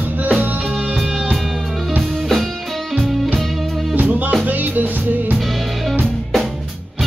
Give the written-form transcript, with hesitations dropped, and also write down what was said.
Is where my baby stays.